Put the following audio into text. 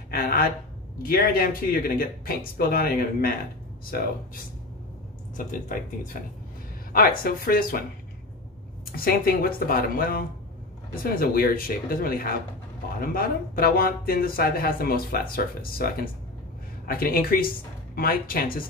And I guarantee you, you're gonna get paint spilled on it and you're gonna be mad. So just something I think it's funny. All right, so for this one, same thing, what's the bottom? Well, this one is a weird shape. It doesn't really have bottom bottom, but I want then the side that has the most flat surface. So I can increase my chances.